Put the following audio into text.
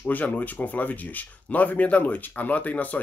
Hoje à noite com Flávio Dias. 9:30 da noite. Anota aí na sua